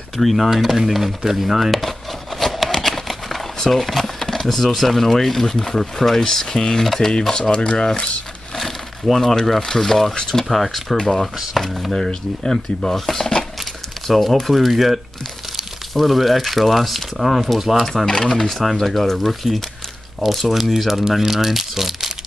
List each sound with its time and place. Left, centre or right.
0.2 s speech: centre
0.7 s speech: centre
2.4 s a sound: centre
3.5 s speech: centre
7.5 s speech: left
9.2 s speech: centre
12.1 s speech: centre
18.0 s speech: left
18.3 s speech: centre